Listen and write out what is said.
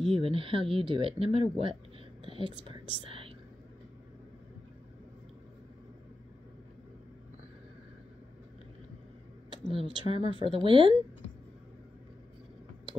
You and how you do it, no matter what the experts say. A little charmer for the win.